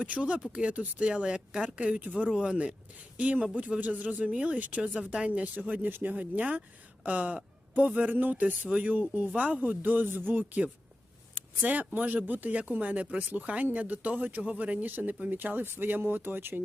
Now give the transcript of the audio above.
Почула, поки я тут стояла, як каркають ворони. І, мабуть, ви вже зрозуміли, що завдання сьогоднішнього дня повернути свою увагу до звуків. Це може бути, як у мене, прислухання до того, чого ви раніше не помічали в своєму оточенні.